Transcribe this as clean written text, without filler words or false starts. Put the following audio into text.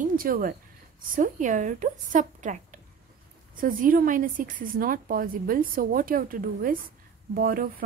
Over. So you have to subtract. So 0 minus 6 is not possible. So what you have to do is borrow from.